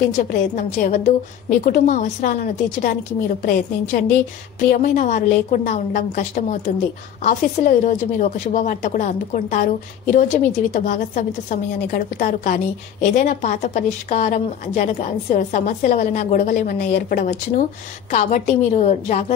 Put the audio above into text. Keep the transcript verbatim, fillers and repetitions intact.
ఒప్పించే ప్రయత్నం చేయవద్దు. మీ కుటుంబ అవసరాలను తీర్చడానికి మీరు ప్రయత్నించండి. ప్రియమైన వారు లేకుండా ఉండడం కష్టమవుతుంది. ఆఫీసులో ఈరోజు మీరు ఒక శుభవార్త కూడా అందుకుంటారు. ఈరోజు మీ జీవిత భాగస్వామితో సమయాన్ని గడుపుతారు. కానీ ఏదైనా పాత పరిష్కారం జరగ సమస్యల వలన గొడవలు ఏమన్నా ఏర్పడవచ్చును. కాబట్టి మీరు జాగ్రత్త.